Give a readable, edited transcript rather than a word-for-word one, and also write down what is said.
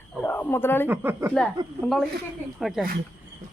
മുതലാളി അല്ലേ? രണ്ടാളി. ഓക്കെ.